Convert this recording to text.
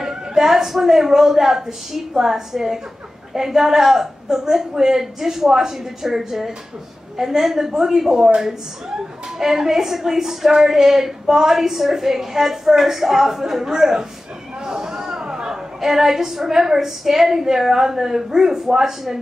That's when they rolled out the sheet plastic and got out the liquid dishwashing detergent and then the boogie boards and basically started body surfing headfirst off of the roof. And I just remember standing there on the roof watching them.